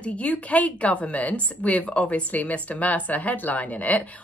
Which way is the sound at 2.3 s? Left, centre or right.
Left.